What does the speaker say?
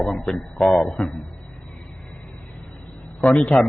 บ้างเป็นกบ้าง ข้อนี้ถ้า